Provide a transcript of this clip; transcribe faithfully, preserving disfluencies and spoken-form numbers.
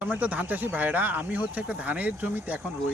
সম্মানিত ধান চাষি ভাইরা, আমি হচ্ছে একটা ধানের জমিতে এখন রয়েছি।